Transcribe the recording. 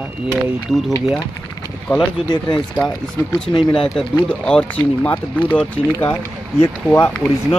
ये दूध हो गया। कलर जो देख रहे हैं इसका, इसमें कुछ नहीं मिलाया था, दूध और चीनी, मात्र दूध और चीनी का ये खोआ ओरिजिनल।